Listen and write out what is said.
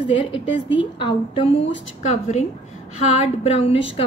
There it is the outermost covering, hard brownish